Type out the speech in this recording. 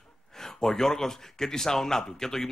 Ο Γιώργος και τη σαουνά του και το